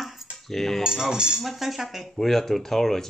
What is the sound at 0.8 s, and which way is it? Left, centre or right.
Speech, centre.